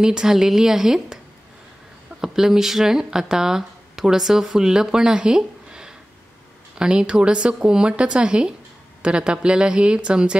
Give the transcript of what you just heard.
Minute झालेली आहेत. आपलं मिश्रण आता थोडंसं फुललं पण आहे आणि थोडंसं कोमटच आहे. तर आता आपल्याला हे चमचे